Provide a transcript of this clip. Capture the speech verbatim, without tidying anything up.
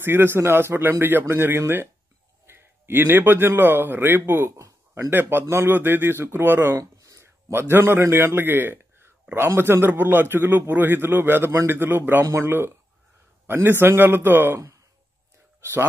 Serious అని hospital MD చెప్పడం జరిగింది. ఈ నేపథ్యంలో రేపు అంటే పద్నాలుగో తేదీ శుక్రవారం మధ్యాహ్నం రెండు గంటలకి రామచంద్రపురంలో అర్చకులు, పురోహితులు, వేద పండితులు, బ్రాహ్మణులు అన్ని సంఘాలతో.